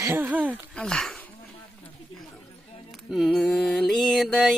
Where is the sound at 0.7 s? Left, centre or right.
Centre.